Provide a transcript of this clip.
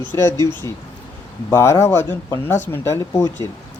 दुसऱ्या दिवशी 12 वाजून 50 मिनिटाले पोहोचेल.